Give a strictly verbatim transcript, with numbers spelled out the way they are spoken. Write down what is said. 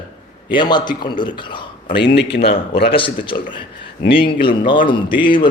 ஏமாத்தி கொண்டு இருக்கிறான். ஆனா இன்னைக்கு நான் ஒரு ரகசியத்தை சொல்றேன். நீங்களும் நானும் தேவன்.